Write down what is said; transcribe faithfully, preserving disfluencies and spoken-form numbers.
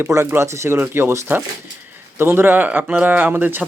প্রোডাক্টগুলো আছে সেগুলোর কী অবস্থা। তো বন্ধুরা, আপনারা আমাদের ছাদ।